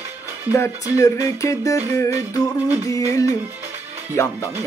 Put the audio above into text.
Dertlere kedere dur diyelim. Yandan.